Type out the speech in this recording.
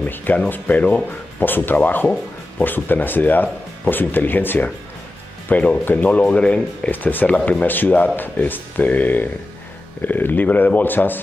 Mexicanos, pero por su trabajo, por su tenacidad, por su inteligencia, pero que no logren ser la primera ciudad libre de bolsas.